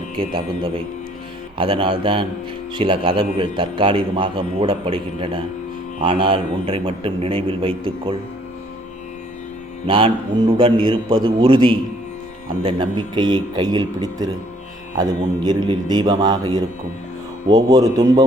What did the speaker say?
தகுந்தவை. அதனால்தான் சில கதவுகள் தற்காலிகமாக மூடப்படுகின்றன. ஆனால் ஒன்றை மட்டும் நினைவில் வைத்துக்கொள், நான் உன்னுடன் இருப்பது உறுதி. அந்த நம்பிக்கையை கையில் பிடித்திரு. அது உன் இருளில் தீபமாக இருக்கும். ஒவ்வொரு துன்பமும்.